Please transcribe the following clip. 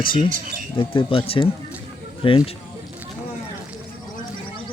আছি, দেখতে পাচ্ছেন ফ্রেন্ড।